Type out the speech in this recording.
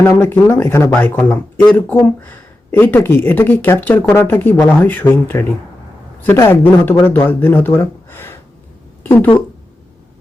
আমরা কিনলাম, এখানে বাই করলাম, এরকম। এটা কি ক্যাপচার করাটা কি বলা হয় সুইং ট্রেডিং। সেটা একদিন হতে পারে, 10 দিন হতে পারে, কিন্তু।